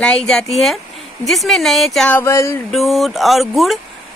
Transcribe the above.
लाई जाती है, जिसमें नए चावल, दूध और गुड़।